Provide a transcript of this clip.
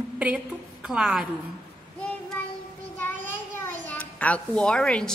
Preto claro. O orange.